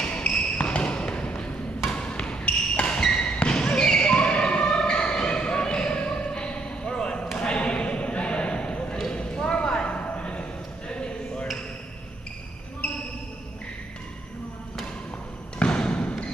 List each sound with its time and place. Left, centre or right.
0.6 s basketball bounce: left
7.3 s a sound: left
9.1 s clip-clop: centre
9.7 s a sound: centre
12.8 s basketball bounce: left
15.6 s basketball bounce: centre